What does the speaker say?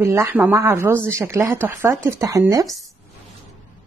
اللحمة مع الرز شكلها تحفة، تفتح النفس.